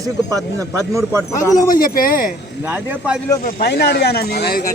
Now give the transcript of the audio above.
13 పట్టుకుంటా. 10 లోపల చెప్పే. అదే 10 లోపల పైన అడిగాను.